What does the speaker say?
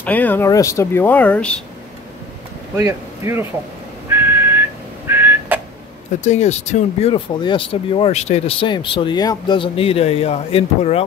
And our SWRs, look at beautiful. The thing is tuned beautiful. The SWRs stay the same, so the amp doesn't need a input or output.